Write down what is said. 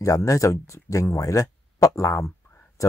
人呢就認為呢，北南就。